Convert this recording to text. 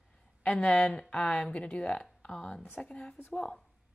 And then I'm going to do that on the second half as well.